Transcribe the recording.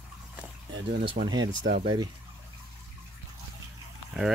And doing this one-handed style, baby. All